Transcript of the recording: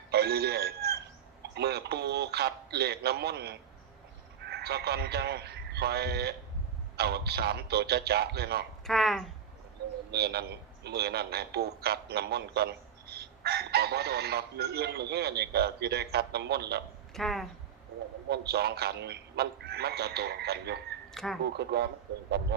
ไปเรื่อยๆ มื้อปู่คัดเลขน้ำมนต์ซะก่อนจั่งค่อยเอาสามตัวจะๆ เลยเนาะ ค่ะ มื้อนั้นให้ปู่คัดน้ำมนต์ก่อน ก็บ่โดนดอก มื้ออื่นมื้อฮือนี่ก็สิได้คัดน้ำมนต์แล้ว ค่ะ เพราะว่าน้ำมนต์สองขันมันจะตรงกันอยู่ ค่ะ ปู่คิดว่ามันตรงกันอยู่